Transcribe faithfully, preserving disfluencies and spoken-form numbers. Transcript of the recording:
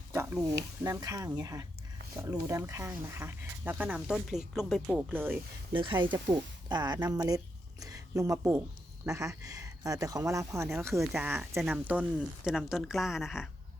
เจาะรูด้านข้างเนี่ยค่ะ เจาะรูด้านข้างนะคะ แล้วก็นำต้นพริกลงไปปลูกเลย หรือใครจะปลูกนำเมล็ด ลงมาปลูกนะคะ แต่ของวราพรเนี่ยก็คือจะจะนำต้นจะนำต้นกล้านะคะ